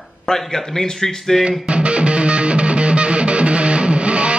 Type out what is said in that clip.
All right, you got the Mean Streets thing.